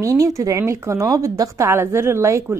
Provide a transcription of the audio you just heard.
وتدعمي القناة بالضغط على زر ال like.